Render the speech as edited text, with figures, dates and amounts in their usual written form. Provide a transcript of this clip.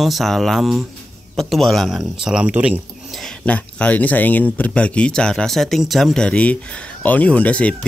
Salam petualangan, salam touring. Nah, kali ini saya ingin berbagi cara setting jam dari All New Honda CB.